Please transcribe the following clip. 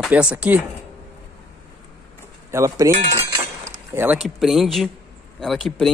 Peça aqui, ela prende, ela que prende.